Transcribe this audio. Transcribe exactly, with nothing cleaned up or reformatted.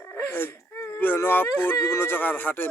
এই নবাবপুর বিভিন্ন জায়গার হাটে।